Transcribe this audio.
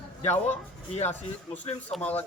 द्यावं, ही अशी मुस्लिम समाजाची.